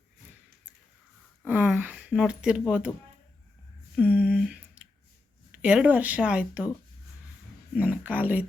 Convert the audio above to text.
ನೋಡ್ತಿರ್ಬೋದು, 2 ವರ್ಷ ಆಯಿತು ನನ್ನ ಕಾಲು.